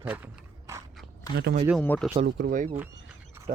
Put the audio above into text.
થતું. અને તમે જો, મોટર ચાલુ કરવા આવ્યું.